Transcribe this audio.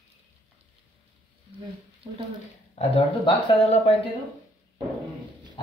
ಉಲ್ಟಾ ಮಾಡಿ. ಆ ದೊಡ್ಡದು ಬಾಕ್ಸ್ ಅದಲ್ಲಪ್ಪ ಅಂತಿದ್ದು.